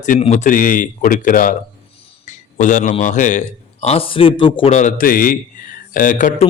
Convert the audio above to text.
முத்திரையை கொடுக்கிறார். உதாரணமாக, ஆசரிப்பு கூடாரத்தை கட்டும்.